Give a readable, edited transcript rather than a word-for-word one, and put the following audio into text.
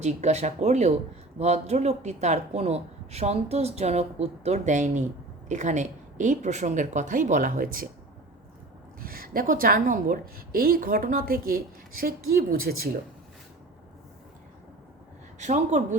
জিজ্ঞাসা করলেও ভদ্রলোকটি তার কোনো সন্তোষজনক উত্তর দেয়নি। এখানে এই প্রসঙ্গের কথাই বলা হয়েছে। দেখো 4 নম্বর, এই ঘটনা থেকে সে কি বুঝেছিল? শঙ্কর।